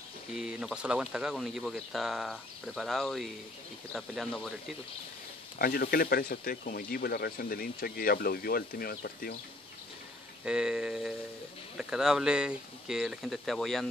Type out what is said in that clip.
Y nos pasó la cuenta acá con un equipo que está preparado y que está peleando por el título. Ángelo, ¿qué le parece a ustedes como equipo la reacción del hincha que aplaudió al término del partido? Rescatable que la gente esté apoyando.